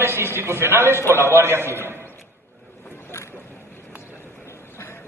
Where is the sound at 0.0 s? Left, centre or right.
Right.